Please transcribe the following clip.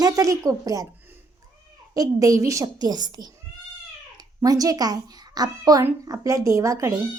तरी कोपऱ्यात एक दैवी शक्ती असते. म्हणजे काय, आपण आपल्या देवाकडे.